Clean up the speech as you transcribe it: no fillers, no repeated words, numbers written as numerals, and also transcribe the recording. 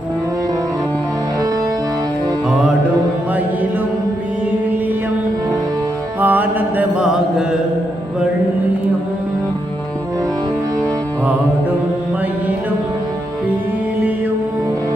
ஆடும் மயிலும் பீலியும் ஆனந்தமாக வள்ளியும். ஆடும் மயிலும் பீலியும்.